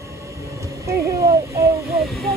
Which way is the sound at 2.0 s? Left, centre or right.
Centre.